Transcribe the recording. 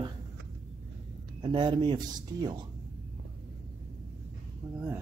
Anatomy of steel. Look at that.